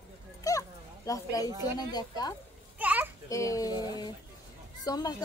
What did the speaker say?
Las tradiciones de acá son bastante.